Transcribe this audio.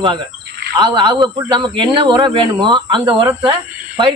அவங்க நமக்கு என்ன உரம் வேணுமோ அந்த உரத்தை பயிர்.